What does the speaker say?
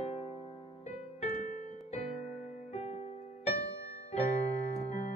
(no speech)